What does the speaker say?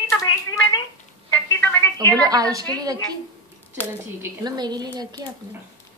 तो भेज दी मैंने चटनी, तो मैंने और बोलो आयुष के लिए रखी। चलो ठीक है। बोलो मेरे लिए रखी आपने।